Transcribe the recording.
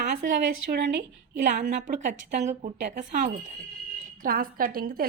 క్రాస్గా వేసి చూడండి, ఇలా అన్నప్పుడు ఖచ్చితంగా కుట్టాక సాగుతుంది. Cross cutting.